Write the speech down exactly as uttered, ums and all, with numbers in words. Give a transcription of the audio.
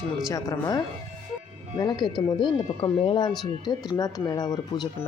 முடிச்ச அப்புறமா விளக்கு ஏற்றும் போது இந்த பக்கம் மேளான்னு சொல்லிட்டு திருநாத் மேளா ஒரு பூஜை பண்ணாங்க.